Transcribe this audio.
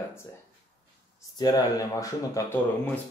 Стиральная машина, которую мы